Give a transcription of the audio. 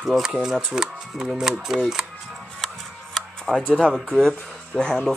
Broken, that's what really made it break. I did have a grip, the handle.